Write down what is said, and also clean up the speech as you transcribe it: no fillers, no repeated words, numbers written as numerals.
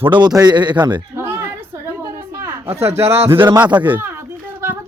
ছোট বোধ এখানে। আচ্ছা, যারা দিদের মা থাকে।